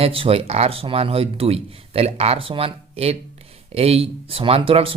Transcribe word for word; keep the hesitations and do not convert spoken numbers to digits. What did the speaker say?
ছয়, আর সমান হয় দুই। তাহলে আর সমান এ এই সমান্তরাল।